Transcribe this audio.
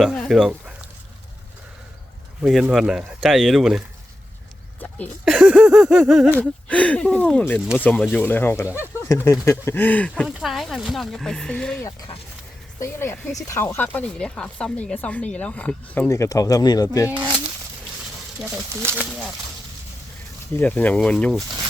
พี่น้อง ไม่เห็นฮอดหน้าจ้าเอ๋ดูบ่นี่ จะเอ๋ โอ้เล่นบ่สมอายุเลยเฮาก็ได้ ผ่อนคลายค่ะพี่น้องอย่าไปซีเรียสค่ะ ซีเรียสพี่สิเฒ่าคักกว่านี้เลยค่ะซ้ำนี้กับซ้ำนี้แล้วค่ะ ซ้ำนี่ก็เฒ่าซ้ำนี่แล้วเต้ แม่นอย่าไปซีเรียส ที่เรียกเป็นหยังมันยุ่ง